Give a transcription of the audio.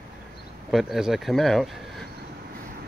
But as I come out,